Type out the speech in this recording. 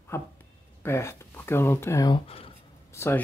Perto, porque eu não tenho essas.